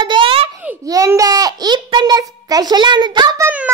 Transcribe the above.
എന്റെ ഇപ്പന്റെ സ്പെഷ്യലാണ്. അപ്പം.